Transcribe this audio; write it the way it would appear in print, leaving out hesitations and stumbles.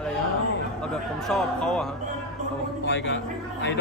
อะไรอย่างเงี้ยครับแล้วแบบผมชอบเขาอะครับผม ต่อยกับไอ